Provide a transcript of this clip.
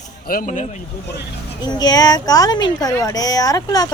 இங்கே காளை மீன் கருவாடு, அரக்குலா.